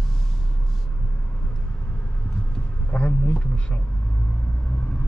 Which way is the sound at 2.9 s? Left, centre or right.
Left.